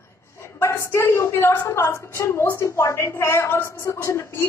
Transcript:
But still eukaryotes का transcription most important है और उसमें से क्वेश्चन रिपीट।